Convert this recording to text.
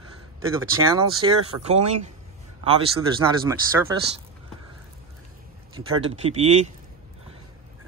Big of a channels here for cooling. Obviously, there's not as much surface compared to the PPE.